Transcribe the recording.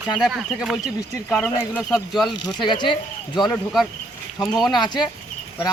চাঁদাপুর থেকে বলছি, বৃষ্টির কারণে এগুলো সব জল ধসে গেছে, জলও ঢোকার সম্ভাবনা আছে।